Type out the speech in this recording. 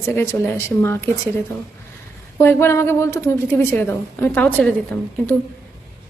জায়গায় চলে আসে, মাকে ছেড়ে দাও। ও একবার আমাকে বলতো তুমি পৃথিবী ছেড়ে দাও, আমি তাও ছেড়ে দিতাম, কিন্তু।